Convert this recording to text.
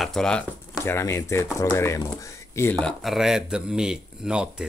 Scatola chiaramente troveremo il Redmi Note.